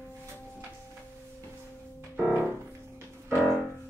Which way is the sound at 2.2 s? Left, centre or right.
Centre.